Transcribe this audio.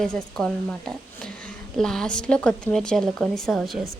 వేసేసుకోవాలన్నమాట. లాస్ట్లో కొత్తిమీర చల్లుకొని సర్వ్ చేసుకో.